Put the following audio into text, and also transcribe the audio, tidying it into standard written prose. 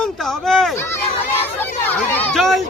শুনতে হবে। জল।